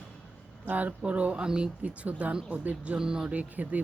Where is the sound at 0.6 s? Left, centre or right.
Right; by 1.7 s centre.